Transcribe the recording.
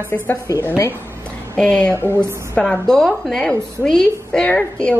Sexta-feira, né? O espanador, né? O Swiffer, que eu